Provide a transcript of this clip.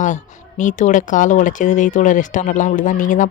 நீத்தோட காலை உடைச்சது, நீத்தோட ரெஸ்டாரண்ட்லாம் இப்படி தான், நீங்கள் தான்.